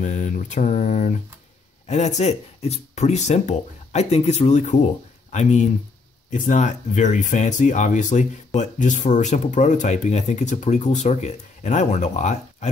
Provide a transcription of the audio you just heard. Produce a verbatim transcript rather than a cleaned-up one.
And return. And that's it. It's pretty simple. I think it's really cool. I mean, it's not very fancy, obviously, but just for simple prototyping, I think it's a pretty cool circuit. And I learned a lot. I